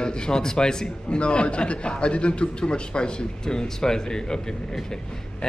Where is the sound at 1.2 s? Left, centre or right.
Left.